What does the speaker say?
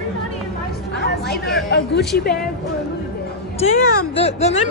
I don't like it. A Gucci bag or a Louis bag. Damn, the